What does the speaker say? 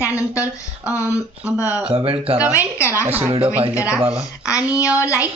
त्यानंतर कमेंट करा. कमेंट करा, कसे व्हिडिओ पाहिजे कमेंट करा. तुम्हाला. आणि लाईक.